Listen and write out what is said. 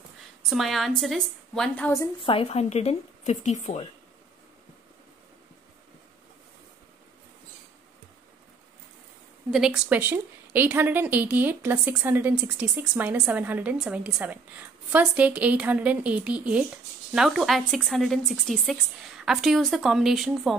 So my answer is 1554. The next question, 888 plus 666 minus 777. First take 888. Now to add 666, I have to use the combination formula.